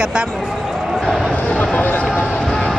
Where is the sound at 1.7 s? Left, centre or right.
Left.